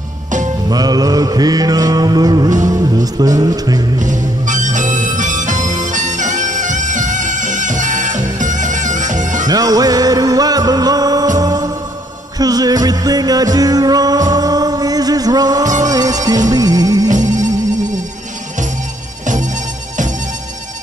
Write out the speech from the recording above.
My lucky number is 13. Now where do I belong? 'Cause everything I do wrong is as wrong as can be.